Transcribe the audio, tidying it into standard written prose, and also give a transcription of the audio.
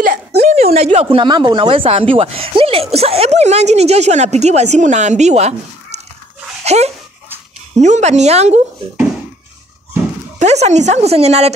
Mimi unajua kuna mambo unaweza ambiwa. Hebu imagine Joshua anapigiwa simu naambiwa, he, nyumba ni yangu, pesa ni zangu zenye naleta.